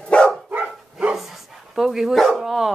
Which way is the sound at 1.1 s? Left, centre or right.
Centre.